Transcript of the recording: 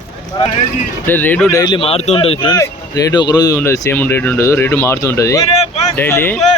అంటే rate daily మారుతూ ఉంటుంది ఫ్రెండ్స్. రేటు ఒక రోజు ఉండదు, సేమ్ రేటు ఉండదు, రేటు మారుతూ ఉంటుంది డైలీ.